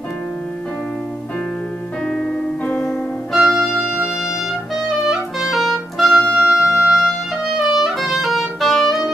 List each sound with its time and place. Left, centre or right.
2.0 s piano: centre
3.3 s organ: centre
5.0 s clarinet: centre
6.3 s music: centre